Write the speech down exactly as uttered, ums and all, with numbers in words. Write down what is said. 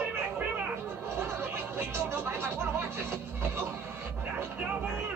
Wait, wait, no, no, I, I want to watch this. Jawohl!